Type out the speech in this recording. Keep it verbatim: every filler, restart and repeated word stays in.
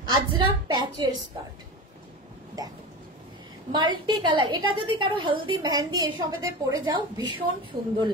Ajrak প্যাচের skirt দেখো, multi colour. এটা যদি কারো হলদি, মেহেন্দি এসবেতে পরে যাও, ভীষণ সুন্দর।